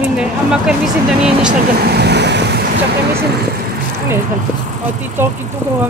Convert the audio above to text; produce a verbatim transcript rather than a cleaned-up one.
A makar mislim da nije ništa dobro. Čak ja mislim, ne znam, od ti toliki dugova.